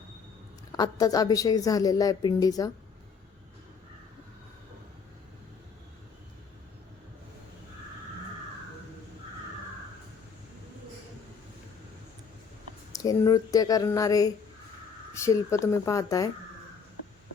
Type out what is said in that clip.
आत्ताच अभिषेक झालेला आहे पिंडीचा. हे नृत्य करणारे शिल्प तुम्ही पाहताय.